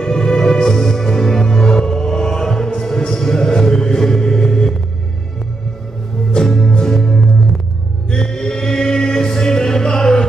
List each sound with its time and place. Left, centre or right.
0.0 s music: centre
6.3 s music: centre
8.1 s chant: centre